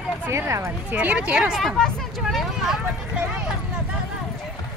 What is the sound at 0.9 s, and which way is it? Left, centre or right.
Speech, right.